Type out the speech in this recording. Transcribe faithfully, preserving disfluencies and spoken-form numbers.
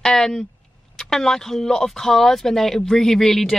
Um, and like a lot of cars when they really, really do.